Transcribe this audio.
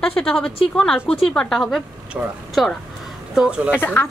সেটা হবে চিকন আর কুচির পাটটা হবে চড়া। চড়া। তো এটা।